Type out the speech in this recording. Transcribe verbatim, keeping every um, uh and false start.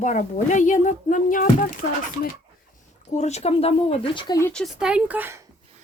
Бараболя є нам'ята. Зараз ми курочкам дамо, водичка є чистенька.